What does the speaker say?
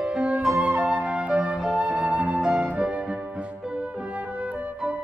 (no speech)